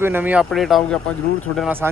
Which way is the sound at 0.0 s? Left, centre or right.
Centre.